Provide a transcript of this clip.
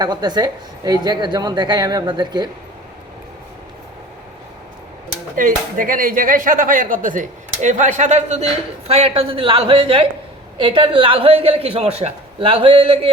করতেছে। এই যেমন দেখাই আমি আপনাদেরকে, এই দেখেন এই জায়গায় সাদা ফায়ার করতেছে। এই সাদা যদি ফায়ারটা যদি লাল হয়ে যায়, এটা লাল হয়ে গেলে কি সমস্যা? লাল হয়ে গেলে কি?